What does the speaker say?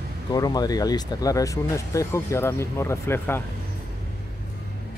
Coro madrigalista. Claro, es un espejo que ahora mismo refleja.